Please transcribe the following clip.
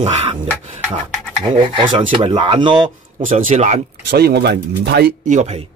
硬嘅啊！我上次咪懶咯，我上次懶，所以我咪唔批呢個皮。